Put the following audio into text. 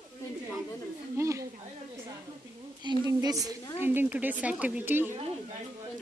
Ending today's activity.